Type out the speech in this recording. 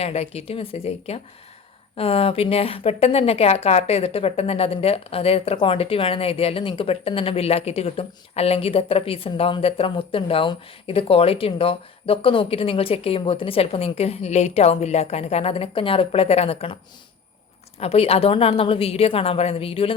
ആഡാക്കിയിട്ട് message അയക്കുക. പിന്നെ പെട്ടെന്ന് തന്നെ കാർട്ട് ചെയ്തിട്ട് പെട്ടെന്ന് തന്നെ അതിന്റെ അത് എത്ര ക്വാണ്ടിറ്റി വേണമെന്ന് എഴുതിയാലും നിങ്ങൾക്ക് പെട്ടെന്ന് തന്നെ ബില്ലാക്കിയിട്ട് കിട്ടും. അല്ലെങ്കിൽ ഇത് എത്ര പീസ് ഉണ്ടാവും, ഇത് എത്ര മുത്തുണ്ടാവും, ഇത് ക്വാളിറ്റി ഉണ്ടോ, ഇതൊക്കെ നോക്കിയിട്ട് നിങ്ങൾ ചെക്ക് ചെയ്യുമ്പോഴത്തേന് ചിലപ്പോൾ നിങ്ങൾക്ക് ലേറ്റ് ആവും ബില്ലാക്കാൻ. കാരണം അതിനൊക്കെ ഞാൻ റിപ്ലൈ തരാൻ നിൽക്കണം. അപ്പോൾ അതുകൊണ്ടാണ് നമ്മൾ വീഡിയോ കാണാൻ പറയുന്നത്. വീഡിയോയിൽ.